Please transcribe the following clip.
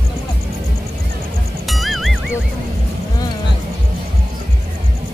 Gutom.